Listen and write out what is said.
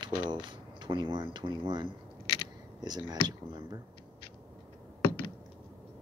12, 21, 21 is a magical number.